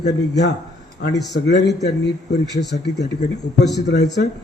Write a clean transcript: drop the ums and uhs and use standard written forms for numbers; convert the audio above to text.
ठिकाणी घ्या आणि सगळ्यांनी त्या नीट परीक्षेसाठी त्या ठिकाणी उपस्थित राहायचं.